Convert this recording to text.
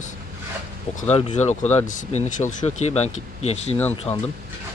O kadar güzel, o kadar disiplinli çalışıyor ki ben gençliğimden utandım.